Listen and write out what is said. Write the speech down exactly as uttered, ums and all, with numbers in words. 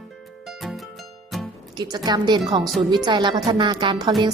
กิจกรรมเด่นของศูนย์วิจัยและพัฒนาการเพาะเลี้ยง